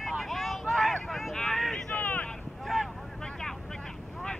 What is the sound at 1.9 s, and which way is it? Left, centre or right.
Vehicle, left.